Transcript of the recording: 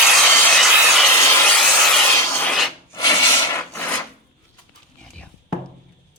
เนี่ยเดียว